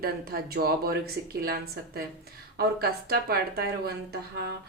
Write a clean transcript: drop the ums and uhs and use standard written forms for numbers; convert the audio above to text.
Job ಅವ್ರಿಗೆ ಸಿಕ್ಕಿಲ್ಲ ಅನ್ಸತ್ತೆ. ಅವ್ರು ಕಷ್ಟ ಪಡ್ತಾ ಇರುವಂತಹ.